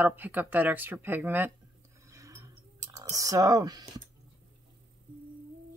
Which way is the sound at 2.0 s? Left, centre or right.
Centre.